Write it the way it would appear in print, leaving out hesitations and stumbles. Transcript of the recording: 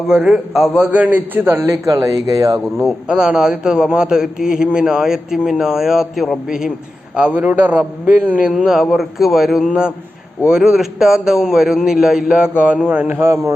അവർ അവഗണിച്ച് തള്ളിക്കളയുകയാകുന്നു. അതാണ് ആദ്യത്തെ വമാ തഅതീഹിം മിൻ ആയത്തിൻ മിൻ ആയാത്തി റബ്ബിഹിം. അവരുടെ റബ്ബിൽ നിന്ന് അവർക്ക് വരുന്ന ഒരു ദൃഷ്ടാന്തവും വരുന്നില്ല. ഇല്ലാ കാനു അൻഹാ.